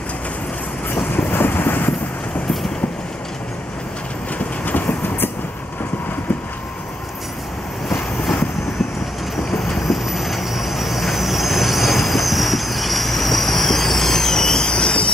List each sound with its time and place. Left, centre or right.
1.1 s vehicle: left
4.6 s train: left
7.9 s vehicle: centre
9.8 s vehicle: centre